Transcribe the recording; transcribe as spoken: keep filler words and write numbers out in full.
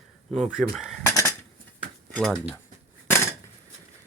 Ну, в общем, ладно.